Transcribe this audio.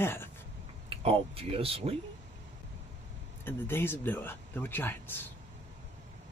Earth. Obviously. In the days of Noah, there were giants.